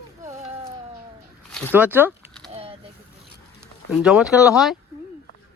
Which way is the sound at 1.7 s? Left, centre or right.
Centre.